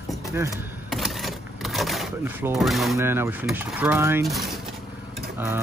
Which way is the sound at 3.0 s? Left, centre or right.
Centre.